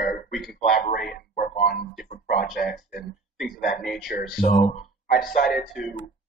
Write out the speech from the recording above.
We can collaborate and work on different projects and things of that nature. So I decided to